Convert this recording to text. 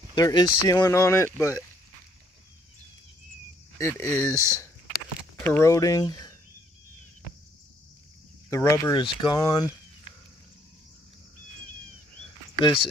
There is sealant on it, but it is corroding. The rubber is gone. This